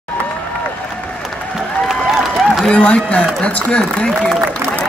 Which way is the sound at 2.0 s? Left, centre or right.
Centre.